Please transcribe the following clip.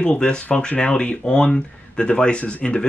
This functionality on the devices individually.